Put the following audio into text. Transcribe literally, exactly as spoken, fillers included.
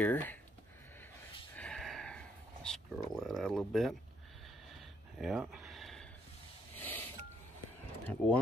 Here. Scroll that out a little bit. Yeah. One.